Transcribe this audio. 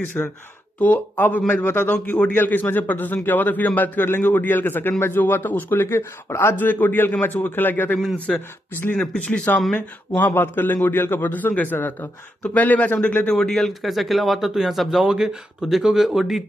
Run. तो अब मैं बताता हूँ कि ओडीएल के इस मैच में प्रदर्शन क्या हुआ था, फिर हम बात कर लेंगे ओडीएल के सेकंड मैच जो हुआ था उसको लेके, और आज जो एक ओडीएल के मैच वो खेला गया था मीन्स पिछली शाम में, वहां बात कर लेंगे ओडीएल का प्रदर्शन कैसा रहा था। तो पहले मैच हम देख लेते हैं ओडीएल कैसा खेला हुआ था। तो यहाँ सब जाओगे तो देखोगे ओडी।